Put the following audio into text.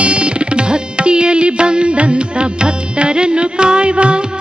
ಭಕ್ತಿಯಲ್ಲಿ ಬಂದಂತ ಭಕ್ತರನ್ನು ಕಾಯುವ.